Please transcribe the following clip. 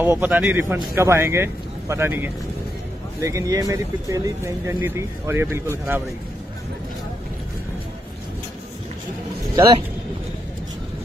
वो पता नहीं रिफंड कब आएंगे, पता नहीं है। लेकिन ये मेरी पहली ट्रेन जर्नी थी और ये बिल्कुल ख़राब रही। चले।